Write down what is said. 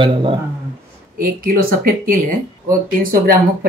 बनाना। हाँ, 1 किलो सफ़ेद तिल है और 300 ग्राम मूंगफली।